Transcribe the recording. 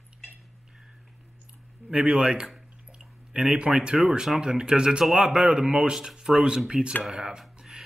Maybe like an 8.2 or something, because it's a lot better than most frozen pizza I have.